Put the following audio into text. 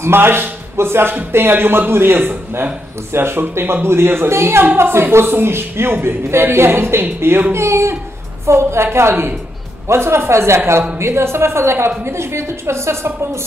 Mas você acha que tem ali uma dureza, né? Você achou que tem uma dureza ali. Tem alguma coisa. Se fosse um Spielberg, né? Teria um tempero. É aquela ali. Quando você vai fazer aquela comida, você vai fazer aquela comida, às vezes, tipo, você só põe.